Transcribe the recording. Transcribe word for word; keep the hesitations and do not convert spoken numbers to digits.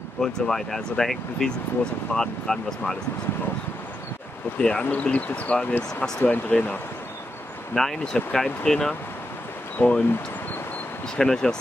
Und so weiter. Also da hängt ein riesengroßer Faden dran, was man alles noch so braucht. Okay, andere beliebte Frage ist, hast du einen Trainer? Nein, ich habe keinen Trainer und ich kann euch auch